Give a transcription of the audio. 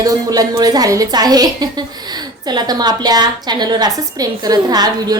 दोन मुलांमुळे झालेलेच आहे. चला तर मग आपल्या चॅनलवर असंच प्रेम करत राहा. व्हिडिओ.